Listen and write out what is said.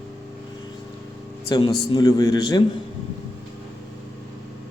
Це у нас нульовий режим.